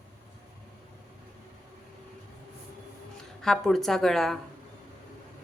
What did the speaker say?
हा पुढचा गळा.